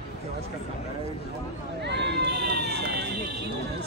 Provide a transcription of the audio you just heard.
Eu acho que a Cabé não.